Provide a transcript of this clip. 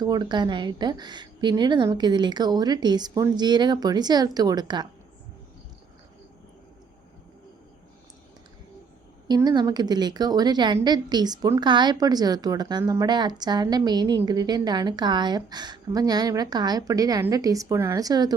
കൊടുക്കാനായിട്ട്. പിന്നീട് നമുക്കിതിലേക്ക് 1 ടീസ്പൂൺ ജീരകപ്പൊടി ചേർത്ത് കൊടുക്കാം. ഇനി നമുക്കിതിലേക്ക് ഒരു 2 ടീസ്പൂൺ കായപ്പൊടി ചേർത്ത് കൊടുക്കാം. നമ്മുടെ അച്ചാറിന്റെ മെയിൻ ഇൻഗ്രീഡിയന്റ് ആണ് കായം. അപ്പം ഞാനിവിടെ കായപ്പൊടി 2 ടീസ്പൂണാണ് ചേർത്ത്.